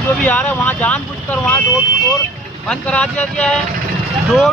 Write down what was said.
जो भी आ रहा है वहाँ जानबूझकर वहाँ door to door बंद करा दिया गया है। जो।